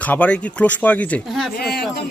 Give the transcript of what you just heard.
খাবারে কি খোলস পাওয়া গেছে? হ্যাঁ।